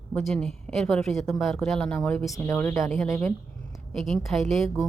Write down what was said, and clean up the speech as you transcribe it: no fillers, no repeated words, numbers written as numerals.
বুঝিনি? এরপরে ফ্রিজে তুমি বার করে আল্লাহ নাম হরি বিসমিল্লাহ হরি ডালি হেলাইবেন। এগিন খাইলে ঘুম।